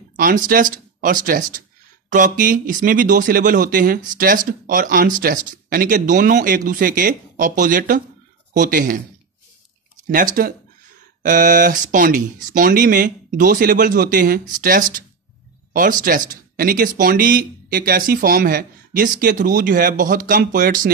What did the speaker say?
Unstressed और stressed. Trochee, इसमें भी दो सिलेबल होते हैं, स्ट्रेस्ड और अनस्ट्रेस्ड, यानी कि दोनों एक दूसरे के ऑपोजिट होते हैं। नेक्स्ट स्पॉन्डी। स्पॉन्डी में दो सिलेबल्स होते हैं, स्ट्रेस्ड और स्ट्रेस्ड, यानी कि स्पॉन्डी एक ऐसी फॉर्म है जिसके थ्रू जो है बहुत कम पोएट्स ने।